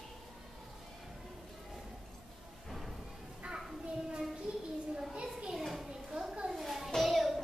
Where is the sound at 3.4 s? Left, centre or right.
Right.